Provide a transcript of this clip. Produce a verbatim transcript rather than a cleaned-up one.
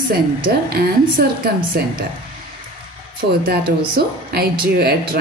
Center and circumcenter. For that also I drew a triangle.